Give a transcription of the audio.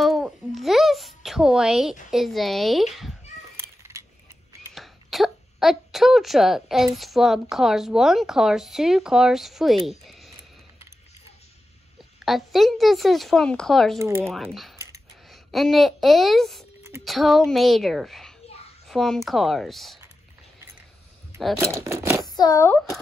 So this toy is a tow truck. It's from Cars 1, Cars 2, Cars 3. I think this is from Cars 1. And it is Tow Mater from Cars. Okay, so.